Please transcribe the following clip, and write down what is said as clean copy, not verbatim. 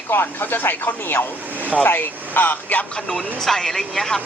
ก่อนเขาจะใส่ข้าวเหนียว ครับ ใส่ยำขนุนใส่อะไรอย่างเงี้ยค่ะ